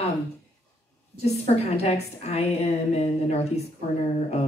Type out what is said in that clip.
Just for context, I am in the northeast corner of